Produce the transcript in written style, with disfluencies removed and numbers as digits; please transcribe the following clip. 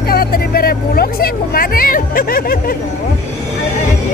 Kalau tadi bere bulog sih kumaha.